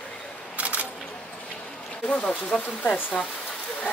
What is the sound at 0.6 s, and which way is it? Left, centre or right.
Single-lens reflex camera, right.